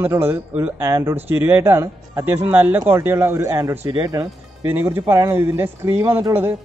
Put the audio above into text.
വന്നിട്ടുള്ളത് ഒരു Android stereo ആയിട്ടാണ്. അത്യാവശ്യം നല്ല ക്വാളിറ്റിയുള്ള ഒരു ആൻഡ്രോയിഡ് സ്റ്റീരിയോ ആയിട്ടാണ്. ഇതിനെക്കുറിച്ച് പറയാനുള്ളത്, ഇതിന്റെ സ്ക്രീൻ വന്നിട്ടുള്ളത്.